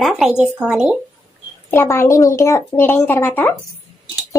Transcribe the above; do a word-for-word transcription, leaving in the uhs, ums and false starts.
Fry చేసుకోవాలి. ఇలా బాండీ నీట్గా వేడైన తర్వాత.